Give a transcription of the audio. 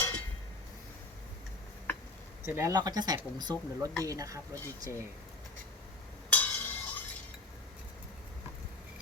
เสร็จแล้วเราก็จะใส่ผงซุปหรือรสดีนะครับรสดีเจ